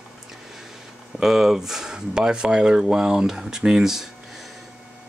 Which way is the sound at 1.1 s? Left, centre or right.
Centre.